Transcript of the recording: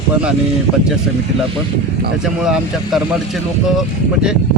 पण आणि पंचायत समितीला पण. त्याच्यामुळं आमच्या करमाडचे लोक म्हणजे.